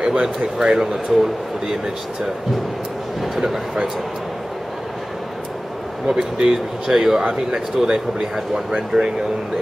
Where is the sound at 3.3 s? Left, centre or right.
Centre.